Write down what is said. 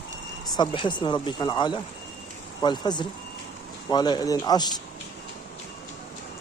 সাব্বিহ ইসমা রাব্বিকাল আলা ওয়াল ফজর ওয়া লায়ালিন আশর।